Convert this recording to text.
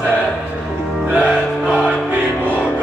Let my people.